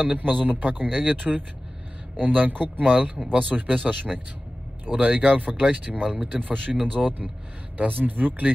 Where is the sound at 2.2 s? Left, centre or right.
Right.